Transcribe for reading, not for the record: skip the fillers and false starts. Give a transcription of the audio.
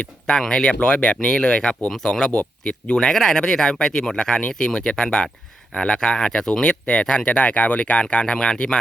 ติดตั้งให้เรียบร้อยแบบนี้เลยครับผม2ระบบติดอยู่ไหนก็ได้ในประเทศไทยไปติดหมดราคานี้ 47,000 บาทราคาอาจจะสูงนิด แต่ท่านจะได้การบริการการทำงานที่มา